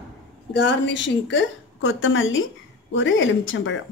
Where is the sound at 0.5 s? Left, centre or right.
Left.